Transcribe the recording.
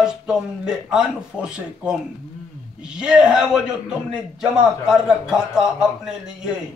तुम लिअनफुसिकुम, ये है वो जो तुमने जमा कर रखा था अपने लिए।